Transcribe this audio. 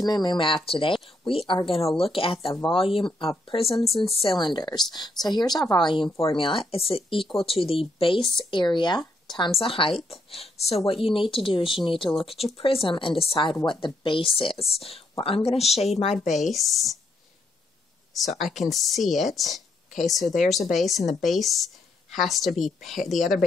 Moo Moo Math today. We are going to look at the volume of prisms and cylinders. So here's our volume formula. It's equal to the base area times the height. So what you need to do is you need to look at your prism and decide what the base is. Well, I'm going to shade my base so I can see it. Okay, so there's a base, and the base has to be, the other